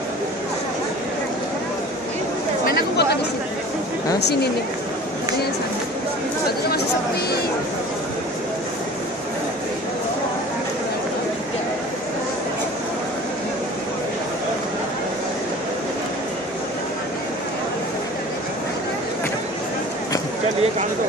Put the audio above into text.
Main aku foto di sini. Hah? Sini nih. Katanya sana. Waktu itu masih sepi.